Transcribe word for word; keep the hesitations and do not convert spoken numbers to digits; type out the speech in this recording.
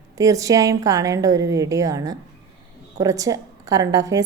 തീർച്ചയായും കാണേണ്ട ഒരു വീഡിയോ ആണ്. കുറച്ച് കറണ്ട് അഫയേഴ്സ്.